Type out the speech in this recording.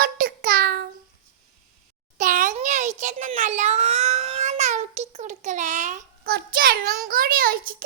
കൊടുക്കാം. തേങ്ങ ഒഴിച്ചിട്ട് നല്ലോണം ഇളക്കി കൊടുക്കണേ. കുറച്ച് വെള്ളം കൂടി ഒഴിച്ചിട്ട്.